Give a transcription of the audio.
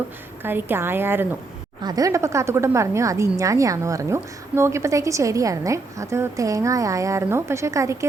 കരിക്കായായിരുന്നു. അത് കണ്ടപ്പോൾ കാത്തുക്കുട്ടൻ പറഞ്ഞു അത് ഇഞ്ഞാഞ്ഞാന്ന് പറഞ്ഞു. നോക്കിയപ്പോഴത്തേക്ക് ശരിയായിരുന്നേ, അത് തേങ്ങയായിരുന്നു. പക്ഷേ കരിക്ക്.